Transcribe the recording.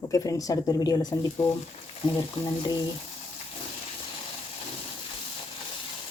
Okay friends, அடுத்த ஒரு வீடியோவில் சந்திப்போம். அனைவருக்கும் நன்றி.